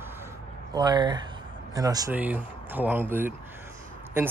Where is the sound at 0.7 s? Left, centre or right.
Centre.